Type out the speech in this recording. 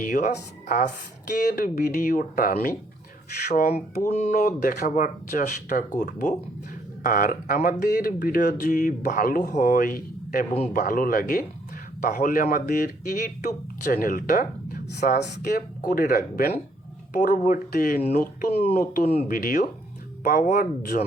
Viewers, আজকের ভিডিওটা আমি সম্পূর্ণ দেখাবার চেষ্টা করব। আর আমাদের ভিডিও যদি ভালো হয় এবং ভালো লাগে, তাহলে আমাদের ইউটিউব চ্যানেলটা সাবস্ক্রাইব করে রাখবেন পরবর্তী নতুন নতুন ভিডিও পাওয়ার জন্য।